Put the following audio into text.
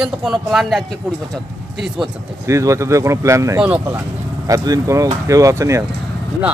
কোনো প্ল্যান নেই আজকে 20 বছর 30 বছর থেকে। 30 বছর ধরে কোনো প্ল্যান নেই? কোনো প্ল্যান নেই। এতদিন কোনো কেউ আসেনি আর? না।